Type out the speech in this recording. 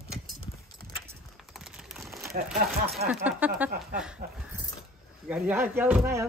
यहाँ क्या होगा?